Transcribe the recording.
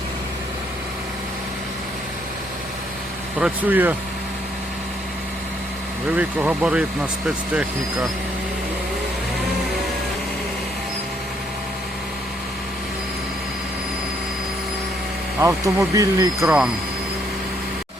Працює великогабаритна спецтехніка. Автомобільний кран.